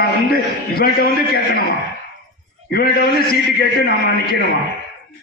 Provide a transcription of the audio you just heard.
வந்து இவன்கிட்ட வந்து கேட்கணுமா, இவன்கிட்ட வந்து சீட்டு கேட்டு நாம நிக்கணுமா?